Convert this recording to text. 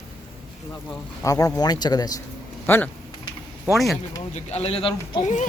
આ પણ પોણી જ છે કદાચ, હે ને? પોણી હે ને? જગ્યા લઈ લે તારું ચોખ્ખું.